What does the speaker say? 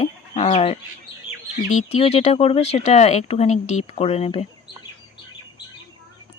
আর দ্বিতীয় যেটা করবে সেটা একটুখানি ডিপ করে নেবে।